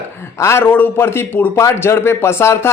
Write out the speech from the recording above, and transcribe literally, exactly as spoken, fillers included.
આ રોડ ઉપરથી પૂરપાટ ઝડપે પસાર થાય.